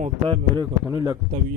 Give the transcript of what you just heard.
होता है, मेरे को तो नहीं लगता भी।